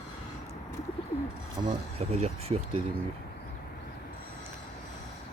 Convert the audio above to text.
Ama yapacak bir şey yok dediğim gibi.